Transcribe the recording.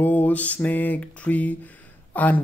Rose, snake, tree, and